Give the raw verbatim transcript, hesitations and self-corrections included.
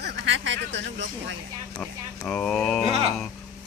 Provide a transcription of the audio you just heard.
หาไทยตัวตัวนกดกนี่ว่า โอ้